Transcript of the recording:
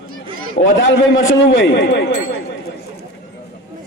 ઓધાલભાઈ મસલુભાઈ.